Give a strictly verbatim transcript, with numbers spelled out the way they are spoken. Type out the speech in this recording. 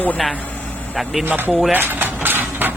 นนะ ตักดินมาปูแล้ว